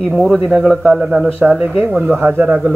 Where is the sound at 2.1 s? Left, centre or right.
Right.